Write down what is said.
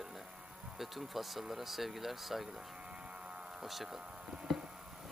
Ve tüm Fatsalılara sevgiler, saygılar. Hoşçakalın.